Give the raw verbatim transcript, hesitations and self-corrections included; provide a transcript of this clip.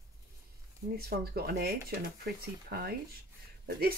And this one's got an edge and a pretty page. But this